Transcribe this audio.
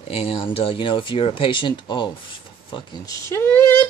And, you know, if you're a patient, oh, fucking shit.